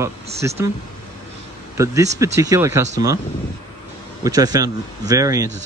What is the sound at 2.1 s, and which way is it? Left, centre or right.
Speech, centre.